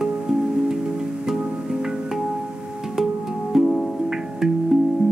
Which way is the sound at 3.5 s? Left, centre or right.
Centre.